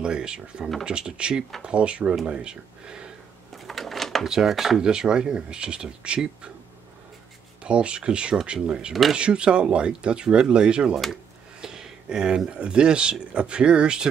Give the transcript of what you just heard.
Laser, from just a cheap pulsed red laser. It's actually this right here. It's just a cheap pulse construction laser, but it shoots out light. That's red laser light. And this appears to